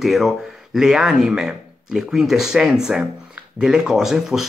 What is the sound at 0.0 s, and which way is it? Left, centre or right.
Speech, centre.